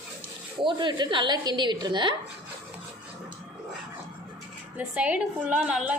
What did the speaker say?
போட்டு விட்டு நல்லா கிண்டி விட்டுருங்க. இந்த சைடு ஃபுல்லாக நல்லா